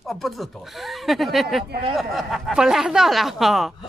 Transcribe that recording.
啊，不知道。不来到了哈。